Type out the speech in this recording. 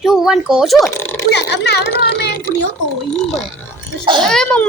Two one go shoot. กูอยากอาบน้ำแล้วนอนแม่งกูเหนียวตัวไอ้เหี้ย เอ้ยมึง